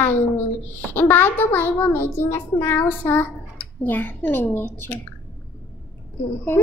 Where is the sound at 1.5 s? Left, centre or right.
Left.